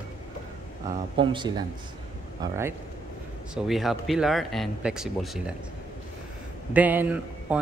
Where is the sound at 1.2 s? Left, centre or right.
Centre.